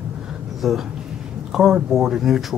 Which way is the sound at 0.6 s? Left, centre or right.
Centre.